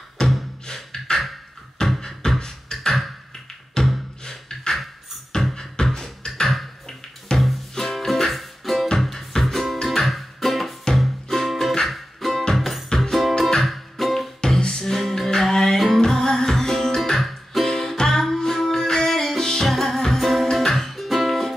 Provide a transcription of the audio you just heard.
This little light of mine, I'm gonna let it shine.